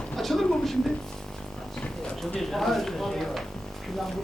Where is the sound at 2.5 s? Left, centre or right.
Centre.